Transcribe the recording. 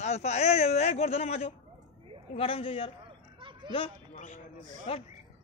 ए गोड़ धोना माजो घाटा में जो यार जो।